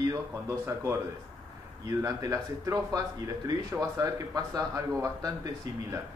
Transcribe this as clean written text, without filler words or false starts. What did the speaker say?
Con dos acordes. Y durante las estrofas y el estribillo vas a ver que pasa algo bastante similar.